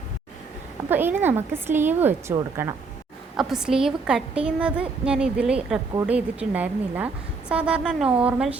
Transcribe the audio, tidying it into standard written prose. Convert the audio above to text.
അപ്പോൾ ഇനി നമുക്ക് സ്ലീവ് വെച്ച് കൊടുക്കണം. അപ്പോൾ സ്ലീവ് കട്ട് ചെയ്യുന്നത് ഞാൻ ഇതിൽ റെക്കോർഡ് ചെയ്തിട്ടുണ്ടായിരുന്നില്ല. സാധാരണ നോർമൽ.